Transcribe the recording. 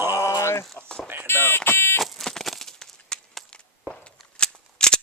Bye. Stand up.